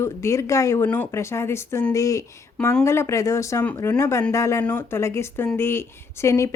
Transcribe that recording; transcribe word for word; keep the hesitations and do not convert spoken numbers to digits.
దీర్ఘాయువును ప్రసాదిస్తుంది. మంగళ ప్రదోషం రుణబంధాలను తొలగిస్తుంది. శని.